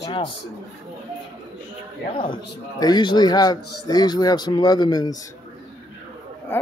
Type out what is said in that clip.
Wow. Wow. They usually have some Leathermans.